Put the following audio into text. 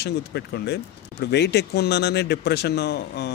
గుర్తుపెట్టుకోండి, ఇప్పుడు వెయిట్ ఎక్కువ ఉన్నాననే డిప్రెషన్.